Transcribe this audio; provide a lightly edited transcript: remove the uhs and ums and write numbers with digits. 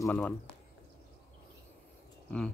Teman-teman.